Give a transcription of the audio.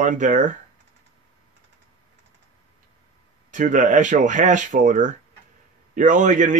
One there to the actual hash folder, you're only going to